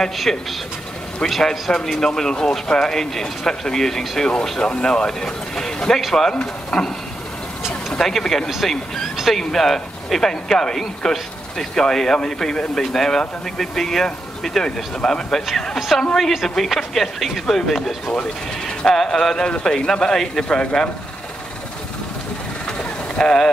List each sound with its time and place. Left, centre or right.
0.0 s speech: centre
7.9 s speech: centre
15.0 s speech: centre
22.7 s vehicle: centre